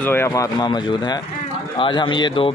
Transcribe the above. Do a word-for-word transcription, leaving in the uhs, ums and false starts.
जोया फातिमा मौजूद है। आज हम ये दो।